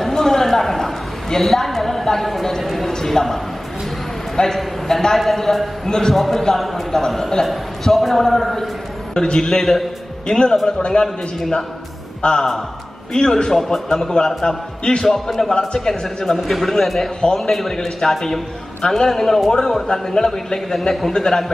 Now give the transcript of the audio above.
ഒന്നും നിങ്ങൾ ഉണ്ടാക്കണ്ട, എല്ലാം ഞങ്ങൾ ഉണ്ടാക്കി കൊണ്ടുവച്ചിട്ട് നിങ്ങൾ ചെയ്താൽ മതി. റൈറ്റ്? 2005 ഇന്നൊരു ഷോപ്പിൽ കാണാൻ വേണ്ടിയിട്ടാണ് വന്നത് അല്ലേ? ഷോപ്പിന്റെ ഓണറോട് പോയി ഒരു ജില്ലയിൽ ഇന്ന് നമ്മൾ തുടങ്ങാൻ ഉദ്ദേശിക്കുന്ന ഈ ഒരു ഷോപ്പ് നമുക്ക് വളർത്താം. ഈ ഷോപ്പിന്റെ വളർച്ചയ്ക്കനുസരിച്ച് നമുക്ക് ഇവിടുന്ന് തന്നെ ഹോം ഡെലിവറികൾ സ്റ്റാർട്ട് ചെയ്യും. അങ്ങനെ നിങ്ങൾ ഓർഡർ കൊടുത്താൽ നിങ്ങളുടെ വീട്ടിലേക്ക് തന്നെ കൊണ്ടുതരാൻ.